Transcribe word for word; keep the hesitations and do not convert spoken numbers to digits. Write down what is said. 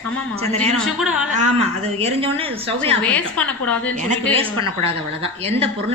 செத்த ஆமாமா, அஞ்சு நேரம் நிமிஷம் கூட ஆகல. ஆமாம், அது எரிஞ்சோடனே ஸ்டவ்வே வேஸ்ட் பண்ணக்கூடாதுன்னு. எனக்கு வேஸ்ட் பண்ணக்கூடாது, அவ்வளோதான். எந்த பொருளும்.